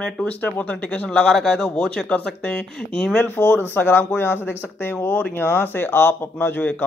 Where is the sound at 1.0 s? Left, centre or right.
Centre.